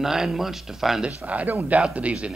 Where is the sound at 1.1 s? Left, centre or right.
Right.